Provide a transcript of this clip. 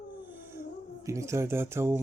Bir miktar daha tavuğum.